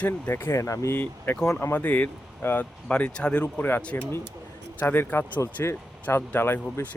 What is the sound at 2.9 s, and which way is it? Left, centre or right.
Speech, centre.